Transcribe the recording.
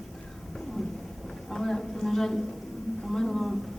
От. Але, на жаль, померла.